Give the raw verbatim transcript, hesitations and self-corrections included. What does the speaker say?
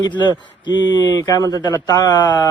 सांगितलं की काय म्हणतात त्याला ता.